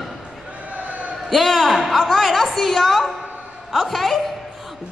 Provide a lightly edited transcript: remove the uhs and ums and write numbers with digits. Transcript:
Yeah, all right, I see y'all. Okay.